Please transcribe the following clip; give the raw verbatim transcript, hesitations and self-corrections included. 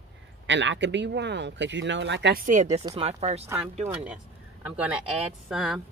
And I could be wrong, 'cause you know, like I said, this is my first time doing this. I'm gonna add some.